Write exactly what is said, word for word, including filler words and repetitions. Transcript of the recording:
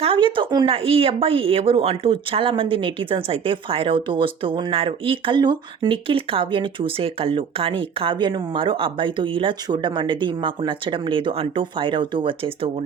కావ్యతో ఉన్న ఈ అబ్బాయి ఎవరు అంటూ చాలా మంది నెటిజన్స్ అయితే ఫైర్ అవుతూ వస్తూ ఉన్నారు. ఈ కళ్ళు నిఖిల్ కావ్యను చూసే కళ్ళు, కానీ కావ్యను మరో అబ్బాయితో ఇలా చూడడం అనేది మాకు నచ్చడం లేదు అంటూ ఫైర్ అవుతూ వచ్చేస్తూ ఉన్నారు.